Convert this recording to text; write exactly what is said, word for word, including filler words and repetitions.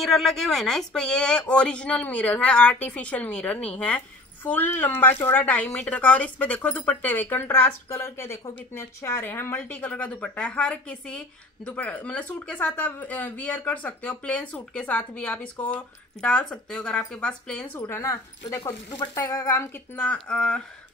Mirror लगे हुए हैं ना इस पे, ये ओरिजिनल मिरर है, आर्टिफिशियल मिरर नहीं है। फुल लंबा चौड़ा ढाई मीटर का। और इस पे देखो दुपट्टे हुए कंट्रास्ट कलर के, देखो कितने अच्छे आ रहे हैं। मल्टी कलर का दुपट्टा है, हर किसी दुपट्टा मतलब सूट के साथ आप वियर कर सकते हो, प्लेन सूट के साथ भी आप इसको डाल सकते हो अगर आपके पास प्लेन सूट है ना। तो देखो दुपट्टे का काम कितना आ,